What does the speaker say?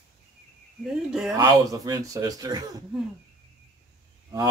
You did. I was the fence sister. I